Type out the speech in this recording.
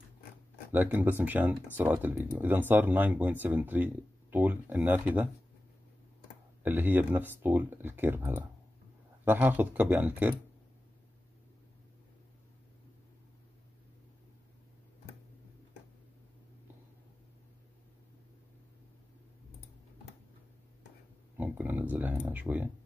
لكن بس مشان سرعة الفيديو. إذا صار 9.73 طول النافذة اللي هي بنفس طول ال curve هذا. راح اخذ copy عن ال curve. ممكن انزلها هنا شوية.